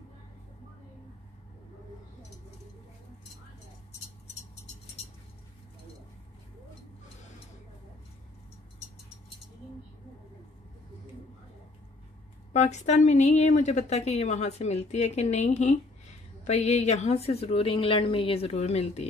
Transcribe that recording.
पाकिस्तान में नहीं है, मुझे पता कि ये वहाँ से मिलती है कि नहीं ही, पर ये यहाँ से ज़रूर, इंग्लैंड में ये ज़रूर मिलती है।